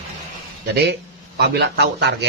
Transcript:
Jadi apabila tahu target.